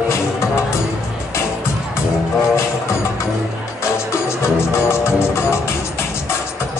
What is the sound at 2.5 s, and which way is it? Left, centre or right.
Music, left.